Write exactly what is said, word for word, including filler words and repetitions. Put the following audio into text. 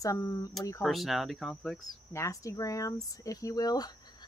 Some, what do you call them? Personality conflicts? Nasty grams, if you will.